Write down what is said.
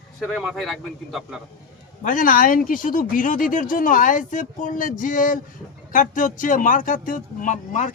সেটাকে মাথায় রাখবেন কিন্তু আপনারা। ভাইজান, আইন কি শুধু বিরোধীদের জন্য? আইএসএফ করলে জেল খাটতে হচ্ছে, মার খাটতে।